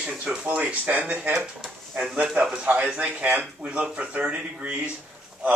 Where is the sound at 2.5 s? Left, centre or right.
Right.